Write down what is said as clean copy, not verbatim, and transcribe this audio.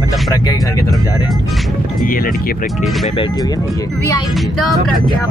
मतलब प्रज्ञा के घर की तरफ जा रहे हैं। ये लड़की है प्रज्ञा जो बैठी हुई है ना, ये VIP the Pragya.